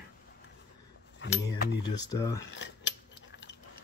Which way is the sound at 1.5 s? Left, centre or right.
Left.